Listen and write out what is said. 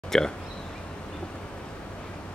Go.